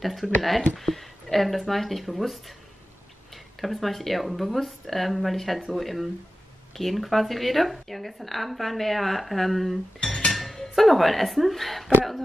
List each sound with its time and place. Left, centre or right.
0.0 s speech: centre
3.6 s speech: centre
10.0 s music: left
10.3 s speech: centre